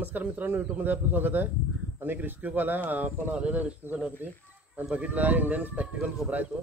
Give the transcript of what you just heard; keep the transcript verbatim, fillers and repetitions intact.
नमस्कार मित्रांनो, यूट्यूबमध्ये आपलं स्वागत आहे. आणि एक रेस्क्यू कॉल आहे. आपण आलेलो आहे रेस्क्यू करण्यासाठी आणि बघितलं आहे, Indian spectacled cobra आहे तो.